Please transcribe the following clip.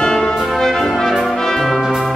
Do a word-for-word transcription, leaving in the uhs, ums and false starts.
(no speech)